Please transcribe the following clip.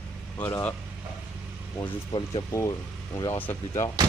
Voilà. Bon, j'ouvre pas le capot, on verra ça plus tard.